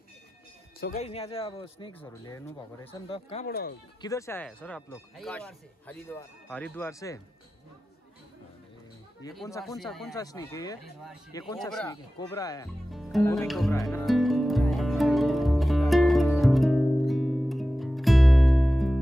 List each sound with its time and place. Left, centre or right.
0.7 s speech: left
3.4 s speech: left
4.0 s speech: centre
9.7 s speech: centre
10.1 s speech: centre
12.9 s music: centre